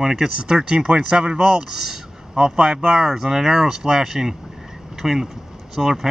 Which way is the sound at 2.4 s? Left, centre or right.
Right.